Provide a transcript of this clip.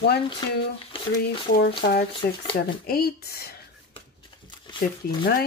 1, 2, 3, 4, 5, 6, 7, 8. 59.